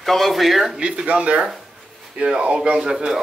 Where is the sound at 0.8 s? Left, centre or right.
Right.